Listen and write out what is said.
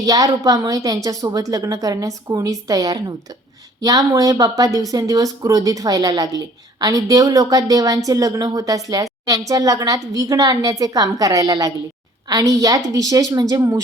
या रूपामुळे त्यांच्यासोबत लग्न करण्यास कोणीच तयार नव्हतं. यामुळे बाप्पा दिवसेंदिवस क्रोधित व्हायला लागले आणि देवलोकात देवांचे लग्न होत असल्यास त्यांच्या लग्नात विघ्न आणण्याचे काम करायला लागले. आणि यात विशेष म्हणजे.